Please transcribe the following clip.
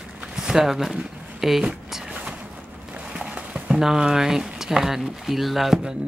7, 8, 9, 10, 11.